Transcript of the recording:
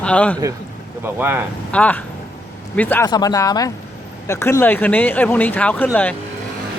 เออ จะบอกว่า อ่ะ มีอาสัมมนาไหมจะขึ้นเลยคืนนี้ เอ้ยพรุ่งนี้เช้าขึ้นเลย